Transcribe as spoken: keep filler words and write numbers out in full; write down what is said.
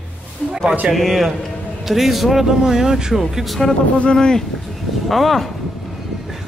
Patinha. Três horas da manhã, tio. O que que os caras tá fazendo aí? Olha lá.